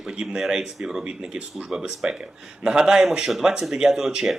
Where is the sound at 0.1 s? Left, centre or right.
Centre.